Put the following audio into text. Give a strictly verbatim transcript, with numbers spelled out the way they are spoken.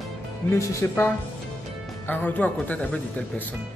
Ne cherchez pas à rentrer en contact avec de telles personnes.